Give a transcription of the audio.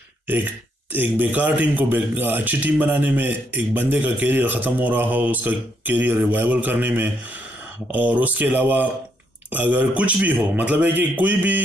एक बेकार टीम को अच्छी टीम बनाने में, एक बंदे का करियर ख़त्म हो रहा हो उसका करियर रिवाइवल करने में, और उसके अलावा अगर कुछ भी हो, मतलब है कि कोई भी।